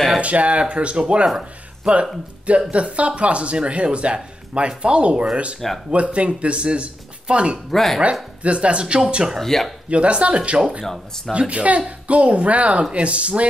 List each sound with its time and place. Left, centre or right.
0.2 s speech: right
2.7 s speech: right
7.7 s speech: centre
8.4 s speech: right
9.4 s speech: centre
9.8 s speech: right
10.9 s speech: centre
11.3 s speech: right